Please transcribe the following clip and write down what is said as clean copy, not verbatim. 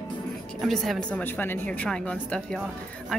I'm just having so much fun in here trying on stuff, y'all.